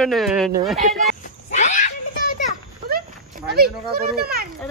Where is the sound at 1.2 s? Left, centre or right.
Left.